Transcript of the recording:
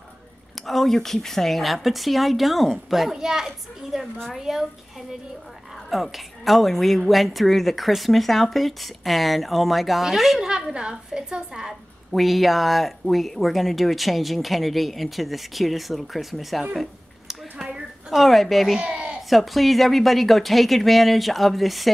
Oh, you keep saying that, but see, I don't. But oh, yeah, it's either Mario, Kennedy, or Alex. Okay. Oh, and we went through the Christmas outfits, and oh my gosh. We don't even have enough. It's so sad. We're going to do a changing Kennedy into this cutest little Christmas outfit. We're tired. All right, baby. So please, everybody, go take advantage of this sale.